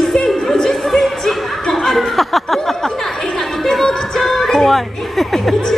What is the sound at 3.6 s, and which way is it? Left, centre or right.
Music, centre.